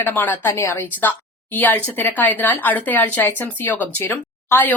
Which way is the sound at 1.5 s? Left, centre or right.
Left.